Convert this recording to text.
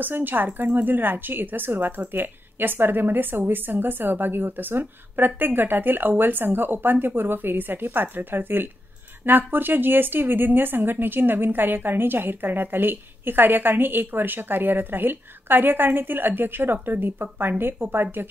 असून झारखंडमधील रांची इथं सुरुवात होतेय. या स्पर्धेमध्ये 26 संघ सहभागी होत असून प्रत्येक गटातील अव्वल संघ उपांत्यपूर्व फेरीसाठी पात्र ठरतील. नागपूरच्या जीएसटी विधिज्ञ संघटनेची नवीन कार्यकारिणी जाहीर करण्यात आली. ही कार्यकारिणी एक वर्ष कार्यरत राहील. कार्यकारिणीतील अध्यक्ष डॉ. दीपक पांडे, उपाध्यक्ष.